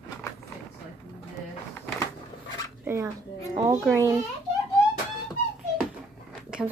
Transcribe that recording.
It's like this. Yeah, all green. It comes